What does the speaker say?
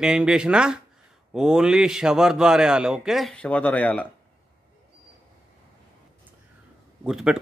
ఏం చేసినా only shower ద్వారా వేయాలి. ఓకే, షవర్ ద్వారా వేయాలి. గుర్తుపెట్టు.